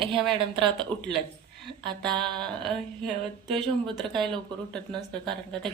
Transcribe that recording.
ह्या मॅडम तर आता उठल्यात. आता तो शंभू तर काय लवकर उठत नसतो, कारण का.